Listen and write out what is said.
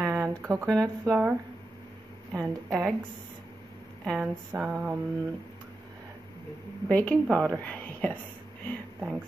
And coconut flour and eggs and some baking powder. Yes, thanks.